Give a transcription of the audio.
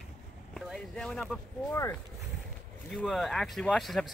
Ladies and gentlemen, now before you actually watch this episode,